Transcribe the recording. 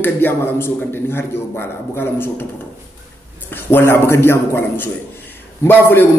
ka diyaamu a la musoo kaŋ teŋ, niŋ harijewo be a la, a buka a la musoo topatoo. Walla a buka diyaamu ko a la musoo ye. N be a fo la i ye ko